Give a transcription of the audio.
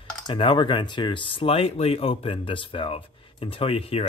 And now we're going to slightly open this valve until you hear